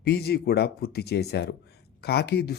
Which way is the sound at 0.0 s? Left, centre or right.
Left.